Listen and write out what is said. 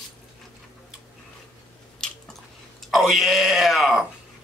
Oh yeah!